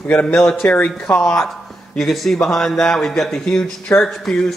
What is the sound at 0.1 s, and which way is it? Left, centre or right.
Speech, centre.